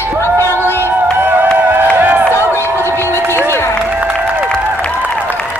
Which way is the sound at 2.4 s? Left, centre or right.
Left.